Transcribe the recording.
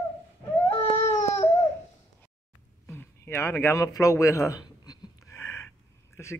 Yeah, I done got on the floor with her. Cause she